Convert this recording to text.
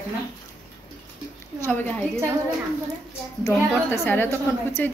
সবাইকে হাই দিয়ে দাও। দম পড়তেছে আর এতক্ষণ কুচে।